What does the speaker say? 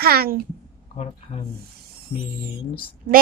ฆัง คอระฆัง means.